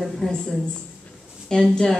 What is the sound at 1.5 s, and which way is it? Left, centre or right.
Speech, centre.